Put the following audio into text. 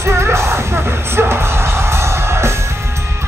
That I can say.